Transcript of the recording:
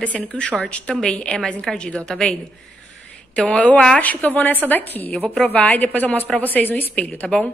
Parecendo que o short também é mais encardido, ó, tá vendo? Então, eu acho que eu vou nessa daqui. Eu vou provar e depois eu mostro pra vocês no espelho, tá bom?